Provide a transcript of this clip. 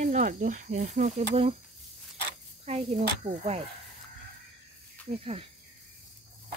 รอดอยู่ เดี๋ยวนกไปเบิ่งไผ่ที่นกปลูกไว้ นี่ค่ะ